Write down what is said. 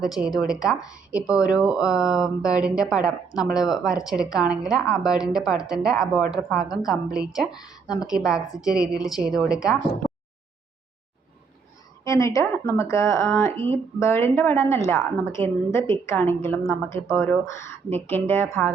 ചെയ്ത് കൊടുക്കാം. ഇപ്പോൾ ഒരു ബേർഡിന്റെ പടം നമ്മൾ വരച്ചെടുക്കുകയാണെങ്കിൽ ആ ബേർഡിന്റെ പടത്തിന്റെ ആ ബോർഡർ ഭാഗം കംപ്ലീറ്റ് നമുക്ക് ഈ ബാക്ക് സ്റ്റിച്ച് രീതിയിൽ ചെയ്ത് കൊടുക്കാം. എന്നിട്ട് നമുക്ക് ഈ ബേർഡിന്റെ പടം എന്നല്ല, നമുക്ക് എന്ത് പിക്കാണെങ്കിലും നമുക്കിപ്പോൾ ഒരു നെക്കിന്റെ ഭാഗം.